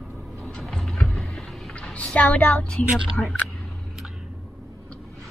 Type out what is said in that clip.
Shout out to your partner.